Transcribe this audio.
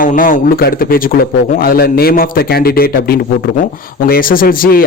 உள்ளுக்கு அடுத்த பேஜுக்குள்ளே போகும். அதில் name of the candidate அப்படின்னு போட்டிருக்கும். உங்கள் எஸ்எஸ்எல்சி.